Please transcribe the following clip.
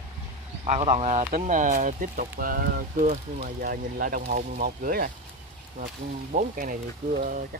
Ba của Toàn tính tiếp tục cưa, nhưng mà giờ nhìn lại đồng hồ 11:30 rồi. Mà 4 cây này thì cưa chắc.